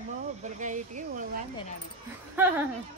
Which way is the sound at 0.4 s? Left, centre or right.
Right.